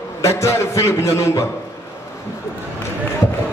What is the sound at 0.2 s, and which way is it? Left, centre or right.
A man's voice, left.